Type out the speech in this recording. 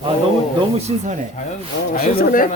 아, 너무 너무 신선해. 신선해?